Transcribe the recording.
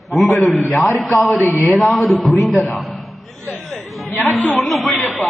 உங்களுள் யாருக்காவது ஏதாவது புரிந்ததா? எனக்கு ஒண்ணும் புரியலப்பா.